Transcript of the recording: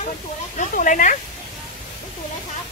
ลุงตู่เลยนะ ลุงตู่เลยครับ